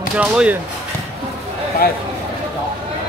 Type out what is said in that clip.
ច្រកលុយ។ តែ។